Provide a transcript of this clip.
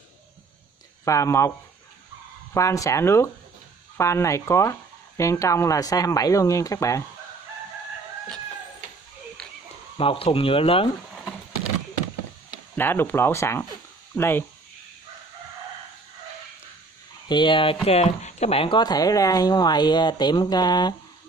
Và một van xả nước. Van này có ren trong là size 27 luôn nha các bạn. Một thùng nhựa lớn đã đục lỗ sẵn đây. Thì các bạn có thể ra ngoài tiệm.